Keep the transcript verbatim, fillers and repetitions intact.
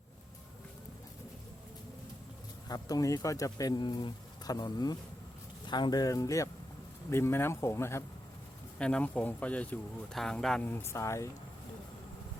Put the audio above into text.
ครับตรงนี้ก็จะเป็นถนน ทางเดินเลียบ ริมแม่น้ำโขงนะครับ แม่น้ำโขงก็จะอยู่ทางด้านซ้าย